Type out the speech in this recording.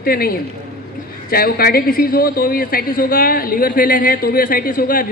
नहीं है। चाहे वो कार्डियक डिसीज हो तो भी एसाइटिस होगा, लीवर फेलियर है तो भी एसाइटिस होगा।